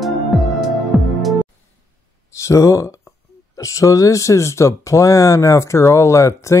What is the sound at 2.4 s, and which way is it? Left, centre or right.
Speech, left.